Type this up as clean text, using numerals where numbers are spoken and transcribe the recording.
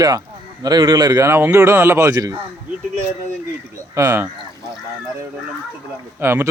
இல்லையா? நிறைய வீடுகளாக இருக்குது. ஆனால் உங்கள் வீடு தான் நல்லா பாதிச்சிருக்கு. வீட்டுக்குள்ளே ஏறினது எங்கள் வீட்டுக்குள்ள. நிறைய வீடுகள் முற்றத்தில்.